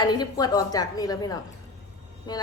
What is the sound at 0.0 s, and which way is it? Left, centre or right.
A woman's voice, centre.